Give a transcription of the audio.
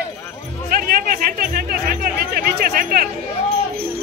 Sir यहाँ पे centre centre centre, पीछे पीछे सेंटर।